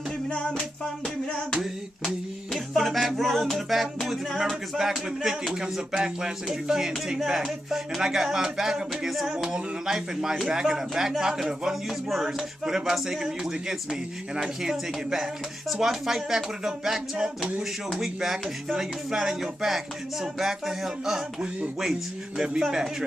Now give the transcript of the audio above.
From the back road to the backwoods of America's backward thinking comes a backlash that you can't take back. And I got my back up against a wall and a knife in my back and a back pocket of unused words. Whatever I say can be used against me, and I can't take it back. So I fight back with enough back talk to push your wig back and lay you flat on your back. So back the hell up. But wait, let me backtrack.